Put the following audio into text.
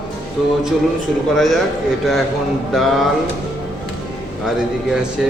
তো চলুন শুরু করা যাক। এটা এখন ডাল, আর এদিকে আছে।